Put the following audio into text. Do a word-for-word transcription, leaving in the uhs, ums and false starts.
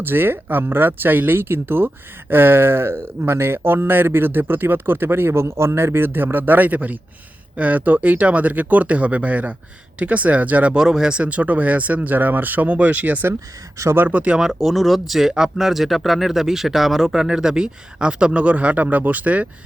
যে আমরা চাইলেই কিন্তু মানে অন্যায়ের বিরুদ্ধে প্রতিবাদ করতে পারি এবং অন্যায়ের বিরুদ্ধে আমরা দাঁড়াইতে পারি। তো এইটা আমাদেরকে করতে হবে ভাইয়েরা, ঠিক আছে? যারা বড় ভাই আছেন, ছোট ভাই আছেন, যারা আমার সমবয়সী আছেন, সবার প্রতি আমার অনুরোধ যে আপনার যেটা প্রাণের দাবি সেটা আমারও প্রাণের দাবি। আফতাবনগর হাট আমরা বসতে।